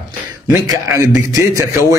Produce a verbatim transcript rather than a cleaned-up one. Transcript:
Ninka aan dictatorka.